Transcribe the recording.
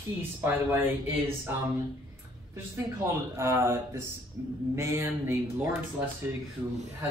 Piece, by the way, is there's a thing called this man named Lawrence Lessig who